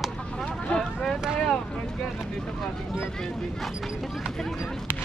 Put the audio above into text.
Kaya tayo, praise God, nandito po ating Kuya Pwede.